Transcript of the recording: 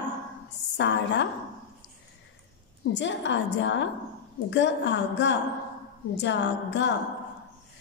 सारा, ज आ जा, ग आ गा, जागा।